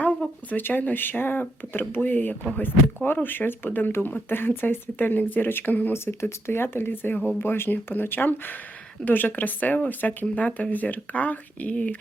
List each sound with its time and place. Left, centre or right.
0.5 s speech: left
5.9 s speech: left
7.3 s speech: left